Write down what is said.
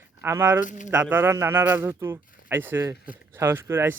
আমার দাদারা নানারা যেহেতু আইছে, সাহস করে আইছে।